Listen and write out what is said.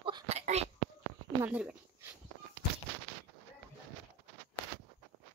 अरे, अंदर बैठ।